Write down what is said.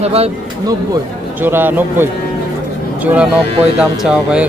ভাই 90। জোড়া 90, জোড়া 90 দাম চাওয়া ভাইয়ের।